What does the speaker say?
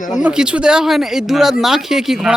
অন্য কিছু দেওয়া হয় না? এই দু রাত না খেয়ে কি ঘোড়া?